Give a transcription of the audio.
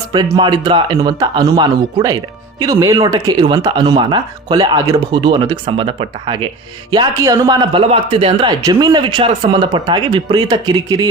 Spread ಮಾಡಿದ್ರ ಎನ್ನುವಂಥ ಅನುಮಾನವೂ ಕೂಡ ಇದೆ. ಇದು ಮೇಲ್ನೋಟಕ್ಕೆ ಇರುವಂಥ ಅನುಮಾನ, ಕೊಲೆ ಆಗಿರಬಹುದು ಅನ್ನೋದಕ್ಕೆ ಸಂಬಂಧಪಟ್ಟ ಹಾಗೆ. ಯಾಕೆ ಈ ಅನುಮಾನ ಬಲವಾಗ್ತಿದೆ ಅಂದ್ರೆ, ಜಮೀನಿನ ವಿಚಾರಕ್ಕೆ ಸಂಬಂಧಪಟ್ಟ ಹಾಗೆ ವಿಪರೀತ ಕಿರಿಕಿರಿ.